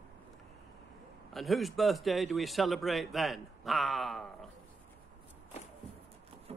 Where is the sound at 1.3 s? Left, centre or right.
Centre.